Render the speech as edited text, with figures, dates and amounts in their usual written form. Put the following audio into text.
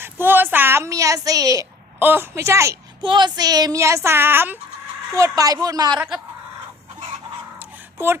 ผู้สามเมียสี่โอ้ไม่ใช่ ผู้สี่เมียสามพูดไปพูดมาแล้วก็ พูด